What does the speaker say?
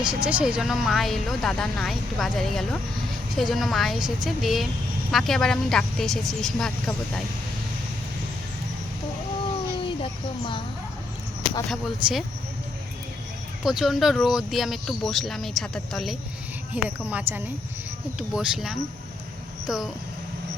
এসেছে, সেই জন্য মা এলো, দাদা নাই, একটু বাজারে গেল, সেই জন্য মা এসেছে। দিয়ে মাকে আবার আমি ডাকতে এসেছি, ভাত খাবো তাই। তো ওই দেখো মা কথা বলছে। প্রচণ্ড রোদ, দিয়ে আমি একটু বসলাম এই ছাতার তলে, এই দেখো মাচানে একটু বসলাম। তো।